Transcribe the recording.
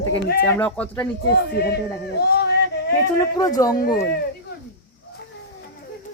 থেকে নিচে আমরা কতটা নিচে এসেছি এখান থেকে দেখা যাচ্ছে, পেছনে পুরো জঙ্গল।